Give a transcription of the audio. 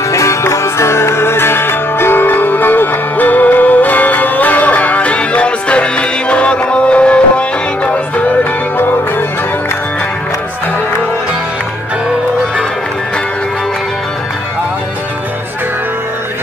Ain't gonna study war no more. I ain't gonna study war no more. I ain't gonna study war no more. Ain't gonna study war no more. I ain't gonna study.